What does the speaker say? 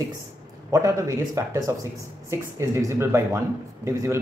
6. What are the various factors of 6? 6 is divisible by 1, divisible